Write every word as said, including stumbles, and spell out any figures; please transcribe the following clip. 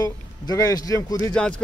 जगह S D M खुद ही जांच।